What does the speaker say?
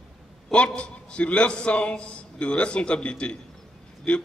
Porte sur leur sens de responsabilité.